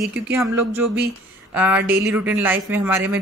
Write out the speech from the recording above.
क्योंकि हम लोग जो भी daily routine life में हमारे में।